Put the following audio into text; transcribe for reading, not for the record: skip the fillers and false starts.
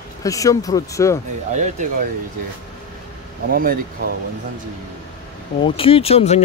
Passion fruits. 네, 아열대과의 이제 남아메리카 원산지. 키위처럼 생겼.